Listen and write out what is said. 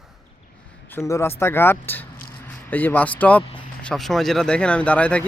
সুন্দর রাস্তাঘাট, এই যে বাস স্টপ, সবসময় যেটা দেখেন আমি দাঁড়ায় থাকি।